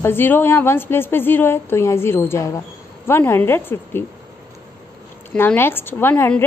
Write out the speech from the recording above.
और 0 यहाँ ones place पे 0 है तो यहाँ 0 हो जाएगा, 150। Now next 100।